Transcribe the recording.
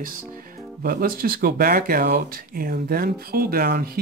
But let's just go back out and then pull down.